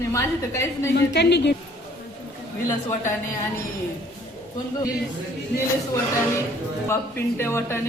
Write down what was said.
माझे तर काहीच नाही. मग त्यांनी घेतलं. विलास वाटाणे आणि कोण गं? निलेश वाटाणे, बाप पिंटे वाटाणे.